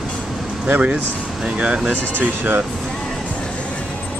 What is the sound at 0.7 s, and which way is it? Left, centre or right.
Speech, right.